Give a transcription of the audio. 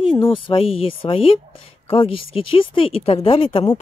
Но свои есть свои, экологически чистые и так далее и тому.